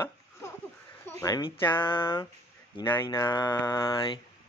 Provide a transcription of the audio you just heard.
まゆみちゃん、いないいない。